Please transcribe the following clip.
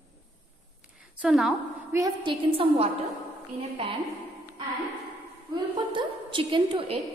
So now we have taken some water in a pan and we will put the chicken to it.